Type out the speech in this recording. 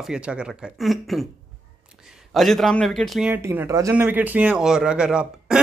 काफ़ी अच्छा कर रखा है। अजित राम ने विकेट्स लिए हैं, टी नटराजन ने विकेट्स लिए हैं, और अगर आप